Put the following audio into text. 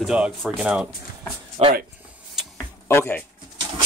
The dog freaking out. All right. Okay.